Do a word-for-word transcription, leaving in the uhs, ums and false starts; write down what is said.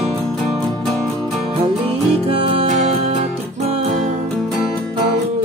Halika, tikman ang